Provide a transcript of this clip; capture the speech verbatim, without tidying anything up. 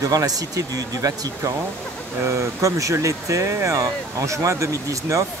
Devant la cité du, du Vatican, euh, comme je l'étais en juin deux mille dix-neuf.